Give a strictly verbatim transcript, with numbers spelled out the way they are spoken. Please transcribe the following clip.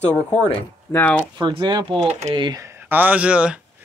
Still recording. Now, for example, a Aja.